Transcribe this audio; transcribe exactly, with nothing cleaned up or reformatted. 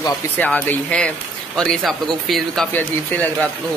वापस से आ गई है। और गाइस आप लोगों को फेस भी काफ़ी अजीब से लग रहा।